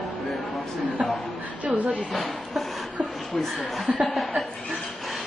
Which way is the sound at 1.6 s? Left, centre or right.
Right.